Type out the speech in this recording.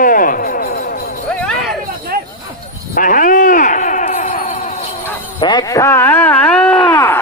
ఆహా! ఒక్క.